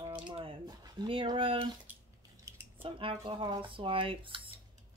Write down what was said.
My mirror, some alcohol swipes.